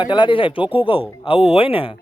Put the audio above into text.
તલાટી સાહેબ, ચોખ્ખું કહું, આવું હોય ને.